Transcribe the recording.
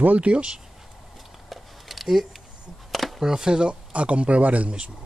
Voltios y procedo a comprobar el mismo.